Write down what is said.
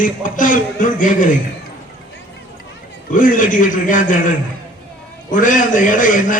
பட்டா வேணும்னு கேட்கறீங்க, வீடு கட்டிக்கிட்டு இருக்கேன் அந்த இடம். உடனே அந்த இடம் என்ன?